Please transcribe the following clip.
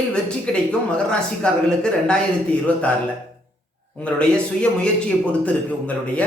வெற்றி கிடைக்கும் மகர ராசிக்காரர்களுக்கு 2026 உங்களுடைய சுய முயற்சியை பொறுத்து இருக்கு. உங்களுடைய